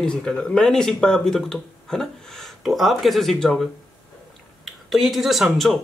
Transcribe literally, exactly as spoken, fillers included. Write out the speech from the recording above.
नहीं सीखा जाता। मैं नहीं सीख पाया अभी तक तो, है ना, तो आप कैसे सीख जाओगे? तो ये चीज़ें समझो।